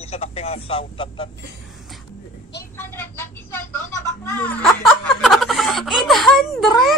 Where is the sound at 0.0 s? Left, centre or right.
Centre.